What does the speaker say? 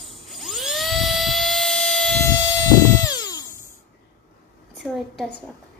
So it does work.